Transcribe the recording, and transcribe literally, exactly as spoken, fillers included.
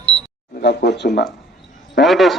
కోరుచున్నా. Venkateswara.